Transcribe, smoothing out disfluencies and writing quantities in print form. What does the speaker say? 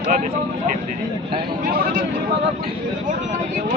Ba, besing Christian di.